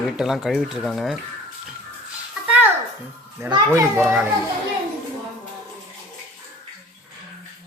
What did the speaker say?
வீட்டெல்லாம் கழுவிட்டு இருக்காங்க. ஏன்னா கோயிலுக்கு போகிறோம் நாளைக்கு.